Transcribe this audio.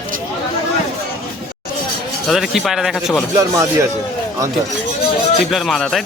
দাদা, কি পায়রা দেখাচ্ছ বলো? টিপলার মাদি আছে আন্দার। চিপলার মাদা, তাই?